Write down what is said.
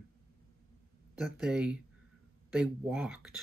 That they walked.